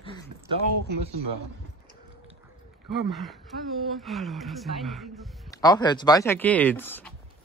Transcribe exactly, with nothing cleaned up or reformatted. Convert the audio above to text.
Da hoch müssen wir. Guck mal. Hallo. Hallo, da sind wir. Auch jetzt, weiter geht's.